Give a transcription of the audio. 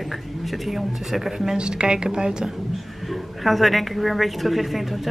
Ik zit hier ondertussen ook even mensen te kijken buiten. We gaan zo denk ik weer een beetje terug richting het hotel.